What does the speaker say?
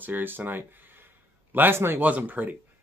Series tonight. Last night wasn't pretty.